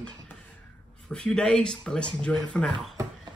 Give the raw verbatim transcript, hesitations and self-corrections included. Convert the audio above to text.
For a few days, but let's enjoy it for now.